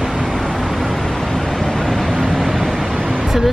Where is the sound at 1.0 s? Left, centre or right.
Centre.